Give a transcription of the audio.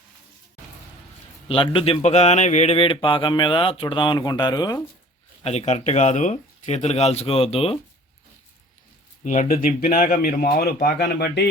లడ్డు దింపగానే వేడి వేడి పాకం మీద చుడదాం అనుకుంటారు, అది కరెక్ట్ కాదు. చేతులు కాల్చుకోవద్దు. లడ్డు దింపినాక మీరు మామూలు పాకాన్ని బట్టి.